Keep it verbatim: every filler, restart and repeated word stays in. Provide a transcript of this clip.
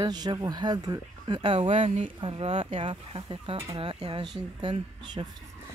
جابوا هاد الاواني الرائعة، في الحقيقة رائعة جدا. شفت.